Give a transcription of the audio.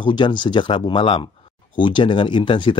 Hujan sejak Rabu malam. Hujan dengan intensitas